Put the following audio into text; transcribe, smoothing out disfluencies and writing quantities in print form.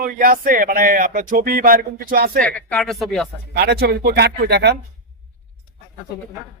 ইয়ে আছে, মানে আপনার ছবি বা এরকম কিছু আছে? কার্ডের ছবি আছে। কার্ডের ছবি কই? কার্ড কই দেখান।